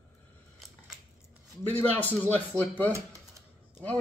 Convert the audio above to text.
Minnie Mouse's left flipper. Why